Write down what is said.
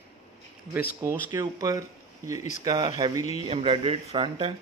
Viscous के ऊपर ये इसका heavily embroidered front है।